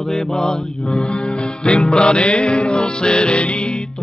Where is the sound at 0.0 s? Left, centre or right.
Centre.